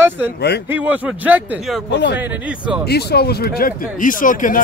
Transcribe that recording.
Right? He was rejected. You're profane Esau. Esau was rejected. Esau cannot.